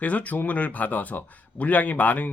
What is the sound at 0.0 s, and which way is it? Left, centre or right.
Speech, left.